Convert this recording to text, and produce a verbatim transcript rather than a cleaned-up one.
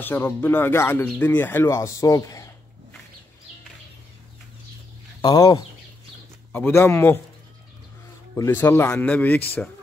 عشان ربنا جعل الدنيا حلوة على الصبح. اهو أبو دمه، واللي يصلي على النبي يكسب.